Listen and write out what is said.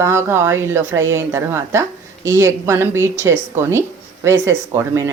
బాగా ఆయిల్లో ఫ్రై అయిన తర్వాత ఈ ఎగ్ మనం బీట్ చేసుకొని వేసేసుకోవడమేనండి.